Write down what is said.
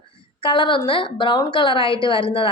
കളറൊന്ന് brown കളറായിട്ട് വരുന്നത്.